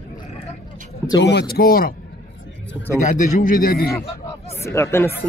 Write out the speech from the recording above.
أنتم تكوره قاعدة جوج هذه جوج. اعطينا السن.